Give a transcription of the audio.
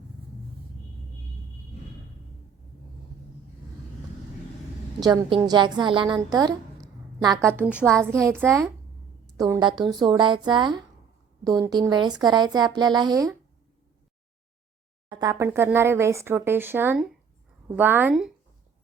Jumping jack झाल्यानंतर नाकातून श्वास घ्यायचा आहे, तोंडातून सोडायचा आहे. 2-3 वेळेस करायचं आहे आपल्याला हे. आता आपण करणार आहे वेस्ट रोटेशन. 1.